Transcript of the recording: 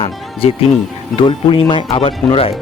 যে তিনি দোল পূর্ণিমায় আবার পুনরায়।